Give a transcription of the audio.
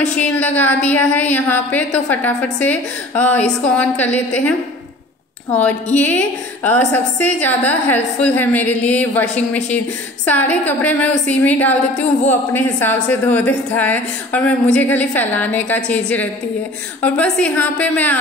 Machine लगा दिया है यहाँ पे, तो फटाफट से इसको ऑन कर लेते हैं। और ये सबसे ज़्यादा हेल्पफुल है मेरे लिए वॉशिंग मशीन। सारे कपड़े मैं उसी में ही डाल देती हूँ, वो अपने हिसाब से धो देता है और मैं मुझे खाली फैलाने का चीज़ रहती है। और बस यहाँ पे मैं।